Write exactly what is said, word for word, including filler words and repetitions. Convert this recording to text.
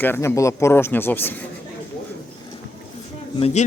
Цукерня була порожня зовсім. Неділя.